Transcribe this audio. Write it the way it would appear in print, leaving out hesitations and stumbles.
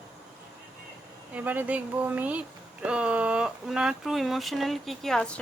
এবারে দেখবো আমি ওনার ট্রু ইমোশনাল কী কী আসছে।